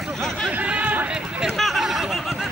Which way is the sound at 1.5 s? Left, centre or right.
Centre.